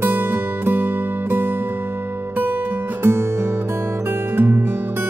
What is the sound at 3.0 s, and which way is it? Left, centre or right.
Music, right.